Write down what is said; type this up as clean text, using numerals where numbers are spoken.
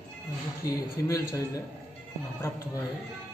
जो कि female child है, प्राप्त हुआ है।